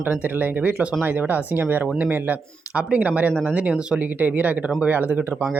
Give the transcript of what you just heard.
தெரியல, எங்கள் வீட்டில் சொன்னால் இதை விட அசிங்கம் வேறு ஒன்றுமே இல்லை அப்படிங்கிற மாதிரி அந்த நந்தினி வந்து சொல்லிக்கிட்டு வீரா கிட்ட ரொம்பவே அழுதுகிட்டு இருப்பாங்க.